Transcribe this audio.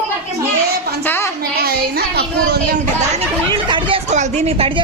ఏ పంచదార మిఠాయి అయినా తక్కువ రోజులే ఉంటుంది. దానికి నీళ్ళు తడి చేసుకోవాలి, దీనికి తడి.